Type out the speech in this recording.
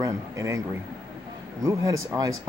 Grim and angry. Lugh had his eyes